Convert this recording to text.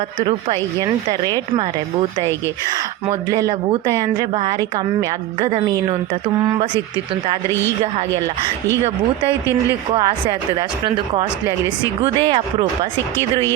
10 ರೂಪಾಯಿ. ಎಂತ ರೇಟ್ ಮಾರ್ರೆ ಬೂತಾಯಿಗೆ. ಮೊದಲೆಲ್ಲ ಬೂತಾಯಿ ಅಂದರೆ ಭಾರಿ ಕಮ್ಮಿ, ಅಗ್ಗದ ಮೀನು ಅಂತ ತುಂಬ ಸಿಗ್ತಿತ್ತು ಅಂತ. ಆದರೆ ಈಗ ಹಾಗೆ ಅಲ್ಲ. ಈಗ ಬೂತಾಯಿ ತಿನ್ನಲಿಕ್ಕೂ ಆಸೆ ಆಗ್ತದೆ, ಅಷ್ಟೊಂದು ಕಾಸ್ಟ್ಲಿ ಆಗಿದೆ. ಸಿಗುವುದೇ ಅಪರೂಪ, ಸಿಕ್ಕಿದ್ರು.